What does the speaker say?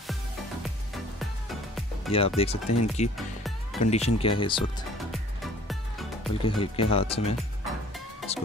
ये आप देख सकते हैं इनकी कंडीशन क्या है इस वक्त, बल्कि हल्के हाथ से मैं इसको।